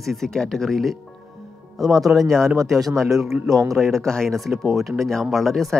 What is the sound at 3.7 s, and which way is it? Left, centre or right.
Speech, centre.